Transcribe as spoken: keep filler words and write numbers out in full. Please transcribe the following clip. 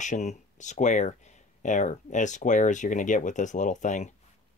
And square, or as square as you're gonna get with this little thing.